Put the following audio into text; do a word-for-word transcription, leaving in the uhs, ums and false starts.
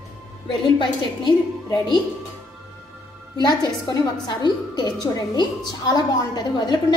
వెల్లుల్లిపాయ చట్నీ రెడీ. ఇలా చేసుకొని ఒకసారి టేస్ట్ చూడండి, చాలా బాగుంటుంది. వదలకుండా.